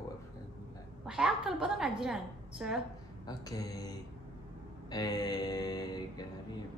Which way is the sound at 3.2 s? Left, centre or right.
Centre.